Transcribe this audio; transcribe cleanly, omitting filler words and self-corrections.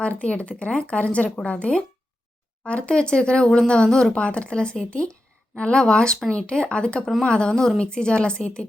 வறுத்து எடுத்துக்கிறேன். கரிஞ்சிடக்கூடாது. வறுத்து வச்சுருக்கிற உளுந்தை வந்து ஒரு பாத்திரத்தில் சேர்த்தி நல்லா வாஷ் பண்ணிவிட்டு அதுக்கப்புறமா அதை வந்து ஒரு மிக்சி ஜாரில் சேர்த்திட்டு.